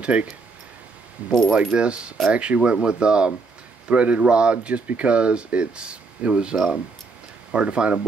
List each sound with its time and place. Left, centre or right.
0.0 s speech: right
1.5 s speech: right